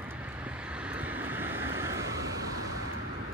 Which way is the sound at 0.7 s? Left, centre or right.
Centre.